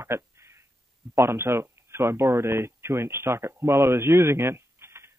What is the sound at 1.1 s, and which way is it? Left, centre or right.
Speech, right.